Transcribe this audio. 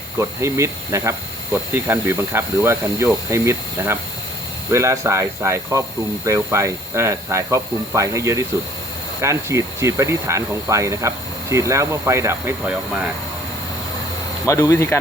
กดให้มิดนะครับ กดที่คันบีบบังคับ หรือว่าคันโยกให้มิดนะครับ เวลาส่ายส่ายครอบคลุมเปลวไฟส่ายครอบคลุมไฟให้เยอะที่สุด การฉีดฉีดไปที่ฐานของไฟนะครับ ฉีดแล้วเมื่อไฟดับให้ถอยออกมา มาดูวิธีการ